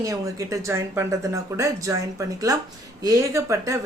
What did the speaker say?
நீங்கள் உங்ககிட்ட ஜாயின் பண்ணுறதுனா கூட ஜாயின் பண்ணிக்கலாம். ஏகப்பட்ட.